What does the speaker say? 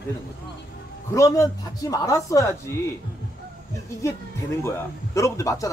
되는 거지. 그러면 받지 말았어야지. 이게 되는 거야. 여러분들 맞잖아.